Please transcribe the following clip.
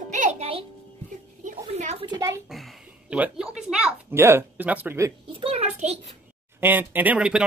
Big, Daddy. You open mouth with you, Daddy? Do what? You open his mouth. Yeah, his mouth is pretty big. He's going his teeth. And then we're gonna be putting on.